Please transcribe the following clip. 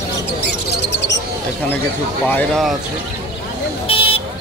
এখানে কিছু পায়রা আছে।